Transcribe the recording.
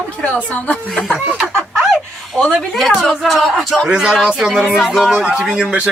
Mı kiralasam da? Olabilir Ya çok çok çok merak eden insanlar Rezervasyonlarımız dolu var. 2025'e.